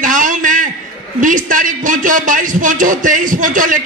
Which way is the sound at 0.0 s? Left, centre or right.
Right.